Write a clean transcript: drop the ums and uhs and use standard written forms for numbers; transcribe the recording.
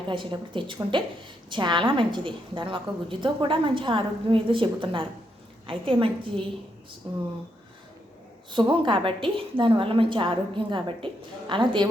కాసేటప్పుడు తెచ్చుకుంటే చాలా మంచిది. దాని ఒక గుజ్జుతో కూడా మంచి ఆరోగ్యం ఏదో చెబుతున్నారు. అయితే మంచి శుభం కాబట్టి దానివల్ల మంచి ఆరోగ్యం కాబట్టి అలా దేవుడు.